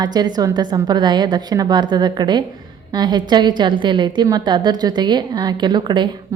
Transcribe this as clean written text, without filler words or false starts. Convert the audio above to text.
ಆಚರಿಸುವಂಥ ಸಂಪ್ರದಾಯ ದಕ್ಷಿಣ ಭಾರತದ ಕಡೆ ಹೆಚ್ಚಾಗಿ ಚಾಲ್ತಿಯಲ್ಲೈತಿ. ಮತ್ತು ಅದರ ಜೊತೆಗೆ ಕೆಲವು ಕಡೆ.